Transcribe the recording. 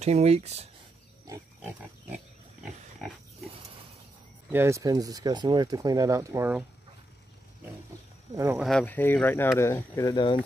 Weeks. Yeah, his pen's disgusting. We have to clean that out tomorrow. I don't have hay right now to get it done.